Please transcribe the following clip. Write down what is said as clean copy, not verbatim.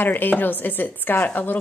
Tattered Angels is it's got a little